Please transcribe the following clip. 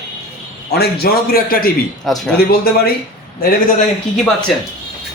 অনেক জনপ্রিয় একটা টিভি। যদি বলতে পারি, এটার ভিতরে দেখেন কি কি পাচ্ছেন।